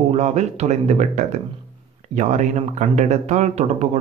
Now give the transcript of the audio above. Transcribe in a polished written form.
உலாவில் தொலைந்துவிட்டது. யாரேனும் கண்டெடுத்தால் தொடர்பு.